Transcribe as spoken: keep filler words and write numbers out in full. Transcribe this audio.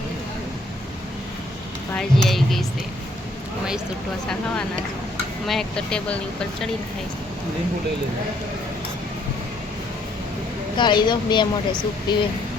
ભાજી આવી ગઈ છે. મૈસૂર ઢોસા ખાવાના છે. મહેક તો ટેબલની ઉપર ચડીને ખાય છે. લીંબુ લઈ લેજો. કાળી તો બે મોઢે સૂપ પીવે.